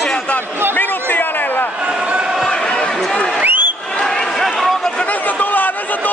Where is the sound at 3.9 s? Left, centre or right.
Centre.